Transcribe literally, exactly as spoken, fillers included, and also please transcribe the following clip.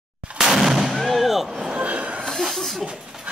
おお。